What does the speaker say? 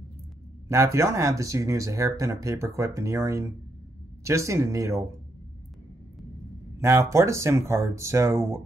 Now if you don't have this, you can use a hairpin, a paper clip, an earring. Just need a needle. Now for the SIM card, so